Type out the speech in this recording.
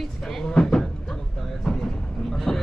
この前撮ったやつで。